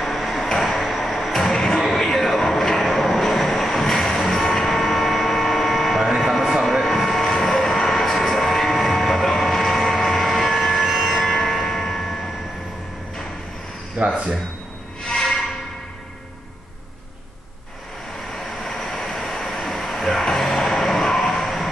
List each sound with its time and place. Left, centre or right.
0.0 s music: centre
2.0 s vehicle: centre
11.0 s train: centre
13.9 s a sound: right
18.6 s vehicle: centre
21.3 s music: centre